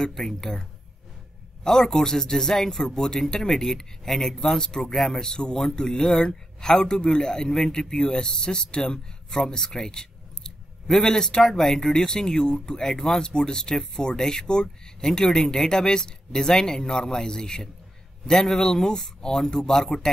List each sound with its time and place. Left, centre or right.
0.0 s a man's voice: centre
1.6 s a man's voice: centre
4.6 s speech: left
9.3 s a man's voice: centre
12.1 s speech: left
12.8 s a man's voice: centre